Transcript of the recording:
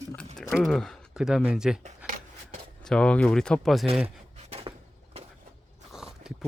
그 다음에 이제 저기 우리 텃밭에.